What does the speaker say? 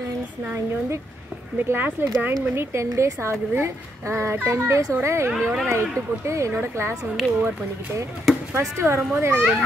Friends, நான் இங்கே வந்து இந்த கிளாஸில் ஜாயின் பண்ணி 10 டேஸ் ஆகுது. 10 டேஸோட என்னையோட நான் 8 போட்டு என்னோடய கிளாஸ் வந்து ஓவர் பண்ணிக்கிட்டேன். ஃபஸ்ட்டு வரும்போது எனக்கு ரொம்ப